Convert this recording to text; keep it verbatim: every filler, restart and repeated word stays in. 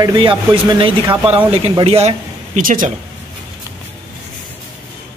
भी आपको इसमें नहीं दिखा पा रहा हूँ, लेकिन बढ़िया है। पीछे चलो।